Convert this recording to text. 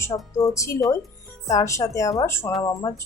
সব তো ছিলই, তার সাথে আবার সোনা মাম্মার।